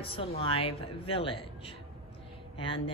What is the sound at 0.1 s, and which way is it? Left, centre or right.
Speech, left.